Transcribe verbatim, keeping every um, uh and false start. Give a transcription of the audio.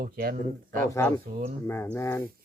เขียน เก้าสาม ศูนย์ แม่แม่น